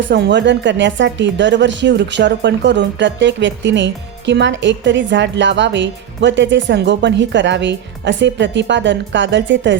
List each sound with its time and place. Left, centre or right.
0.0 s speech: right